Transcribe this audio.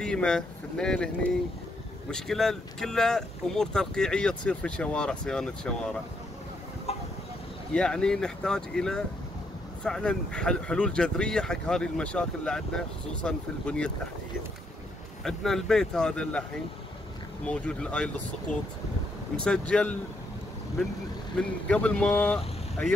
في الليل هني مشكلة، كلها أمور ترقيعيه تصير في الشوارع، صيانة شوارع. يعني نحتاج إلى فعلا حلول جذرية حق هذه المشاكل اللي عندنا، خصوصا في البنية التحتية. عندنا البيت هذا اللي الحين موجود الآيل للسقوط، مسجل من قبل ما.